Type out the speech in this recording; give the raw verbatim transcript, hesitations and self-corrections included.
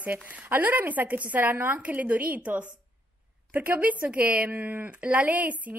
Allora mi sa che ci saranno anche le Doritos. Perché ho visto che mh, la Lay's in